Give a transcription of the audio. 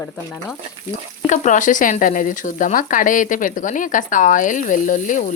పెడుతున్నాను. ఇంకా ప్రాసెస్ ఏంటనేది చూద్దామా. కడాయి అయితే పెట్టుకొని కాస్త ఆయిల్, వెల్లుల్లి,